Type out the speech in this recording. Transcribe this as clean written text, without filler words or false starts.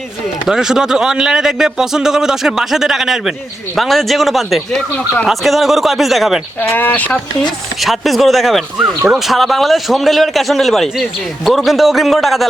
দর্শক শুধুমাত্র অনলাইনে দেখবে, পছন্দ করবে, দর্শকের বাসাতে টাকা নিয়ে আসবেন বাংলাদেশ যে কোনো প্রান্তে। যে কোনো প্রান্তে। আজকে ধরনের গরু কয় পিস দেখাবেন? 7 পিস। 7 পিস গরু দেখাবেন এবং সারা Bangladesh home delivery, cash on delivery. জি। গরু কিন্তু অগ্রিম করে টাকা দেওয়া।